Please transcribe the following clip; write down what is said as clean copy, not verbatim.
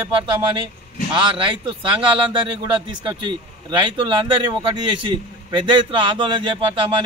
చేపడతామని ఆ రైతు సంఘాలందరినీ కూడా తీసుకొచ్చి రైతులందరినీ ఒకటి చేసి పెద్ద ఎత్తున ఆందోళన చేపడతామని.